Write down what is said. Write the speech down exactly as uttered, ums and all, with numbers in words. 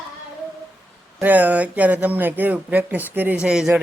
અત્યારે તમને કેવી પ્રેક્ટિસ કરી છે એ જડ.